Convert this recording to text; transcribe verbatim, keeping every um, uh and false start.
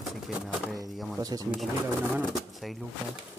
Así que me ahorré, digamos, entre Pasa, se me comillas, complica alguna mano. seis lucas.